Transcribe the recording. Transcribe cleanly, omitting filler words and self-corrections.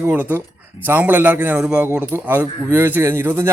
കൊടുത്തു. സാമ്പിൾ എല്ലാവർക്കും ഞാൻ ഒരു ബാഗ് കൊടുത്തു. അത് ഉപയോഗിച്ച് കഴിഞ്ഞ് 25.